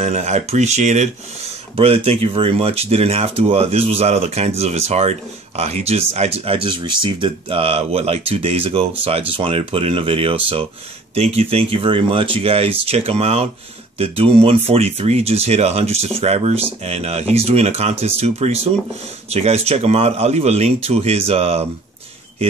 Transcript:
And I appreciate it. Brother, thank you very much. You didn't have to. This was out of the kindness of his heart. I just received it, what, like 2 days ago. So I just wanted to put it in a video. So thank you very much. You guys check him out. The Doom 143 just hit 100 subscribers, and he's doing a contest too pretty soon. So you guys check him out. I'll leave a link to his